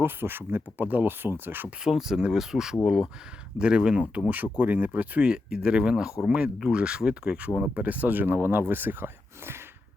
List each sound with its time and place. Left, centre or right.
0.0 s speech: right
1.8 s speech: centre
4.5 s speech: right